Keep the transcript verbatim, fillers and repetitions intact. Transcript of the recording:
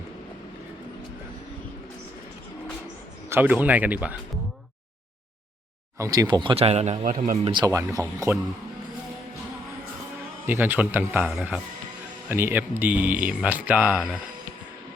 เข้าไปดูข้างในกันดีกว่า เอาจริงผมเข้าใจแล้วนะว่าทำไมมันเป็นสวรรค์ของคน นี่กันชนต่างๆนะครับ อันนี้ เอฟ ดี Mazda นะ